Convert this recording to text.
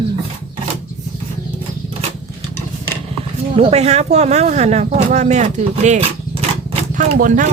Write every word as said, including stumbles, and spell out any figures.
หนูไปหาพ่อมาว่าหั่นน่ะพ่อว่าแม่ถือเลข ทั้งบนทั้ง